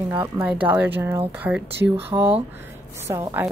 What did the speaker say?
Up my Dollar General part 2 haul. So I